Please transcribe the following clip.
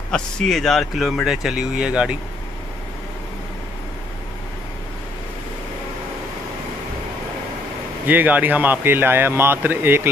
80,000 kilometre चली हुई है गाड़ी। ये गाड़ी हम आपके लिए लाए हैं मात्र एक